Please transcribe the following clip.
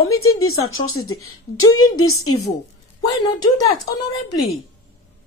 Committing this atrocity, doing this evil. Why not do that honorably?